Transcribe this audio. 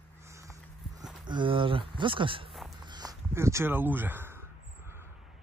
Ir viskas. Ir čia yra lūžė.